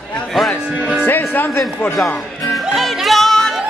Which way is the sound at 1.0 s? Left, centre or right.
Left.